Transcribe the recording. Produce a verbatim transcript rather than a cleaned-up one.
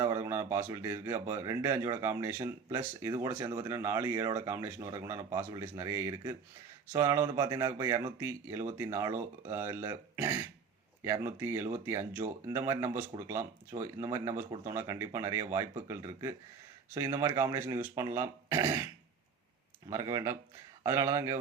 வரதுக்குண்டான possibility இருக்குது. அப்போ ரெண்டு அஞ்சோட காம்பினேஷன் ப்ளஸ் இது கூட சேர்ந்து பார்த்தீங்கன்னா நாலு ஏழோட காம்பினேஷன் வரதுக்குண்டான பாசிபிலிட்டிஸ் நிறைய இருக்குது. ஸோ அதனால் வந்து பார்த்தீங்கன்னா இப்போ இரநூத்தி எழுபத்தி நாலோ இல்லை இரநூத்தி எழுபத்தி அஞ்சோ இந்த மாதிரி நம்பர்ஸ் கொடுக்கலாம். ஸோ இந்த மாதிரி நம்பர்ஸ் கொடுத்தோம்னா கண்டிப்பாக நிறைய வாய்ப்புகள் இருக்குது. ஸோ இந்த மாதிரி காம்பினேஷன் யூஸ் பண்ணலாம், மறக்க வேண்டாம். அதனால தான் இங்கே.